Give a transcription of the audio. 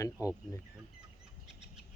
มันอบนะครับ